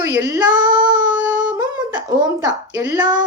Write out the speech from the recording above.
எல்லாமும் ஓம் தான். எல்லா.